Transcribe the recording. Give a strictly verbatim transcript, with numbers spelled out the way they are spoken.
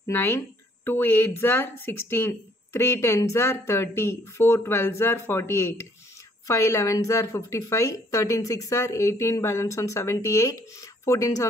nine, two eights are sixteen, three tens are thirty, four twelves are forty eight, five elevens are fifty five, thirteen six are eighteen, balance one seventy eight, fourteen seven.